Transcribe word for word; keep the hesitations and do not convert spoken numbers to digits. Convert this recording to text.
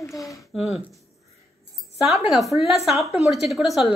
ம் சாப்பிடுங்க, ஃபுல்லாக சாப்பிட்டு முடிச்சிட்டு கூட சொல்லலாம்.